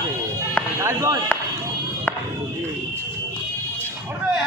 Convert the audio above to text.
Nice ball.